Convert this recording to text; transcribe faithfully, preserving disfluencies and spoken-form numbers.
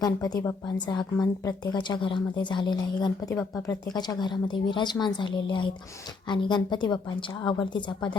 गणपती बाप्पांचं आगमन प्रत्येकाच्या घरामध्ये झालेलं आहे. गणपती बाप्पा प्रत्येकाच्या घरामध्ये विराजमान झालेले आहेत आणि गणपती बाप्पांच्या आवडतीचा पदार्थ.